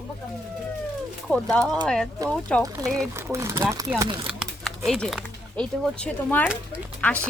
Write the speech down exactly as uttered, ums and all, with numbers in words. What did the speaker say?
খোদা, এত চকলেট কই রাখি আমি? এই যে এইটা হচ্ছে তোমার আশি।